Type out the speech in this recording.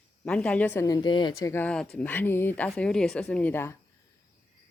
많이 달렸었는데 제가 좀 많이 따서 요리에 썼습니다.